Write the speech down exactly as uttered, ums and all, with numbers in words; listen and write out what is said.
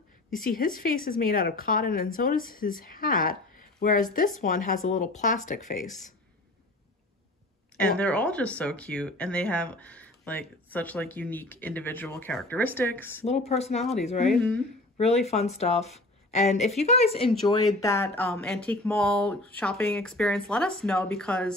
You see his face is made out of cotton and so does his hat, whereas this one has a little plastic face. And they're all just so cute, and they have like such like unique individual characteristics. Little personalities, right? Mm-hmm. Really fun stuff. And if you guys enjoyed that um, antique mall shopping experience, let us know, because